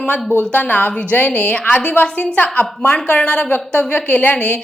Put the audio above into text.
बोलताना विजयने आदिवासींचा अपमान करणारं वक्तव्य केल्याने.